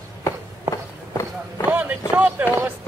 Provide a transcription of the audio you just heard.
Ну, не чути, голосніше.